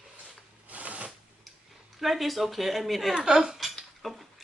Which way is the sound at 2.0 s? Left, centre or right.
Centre.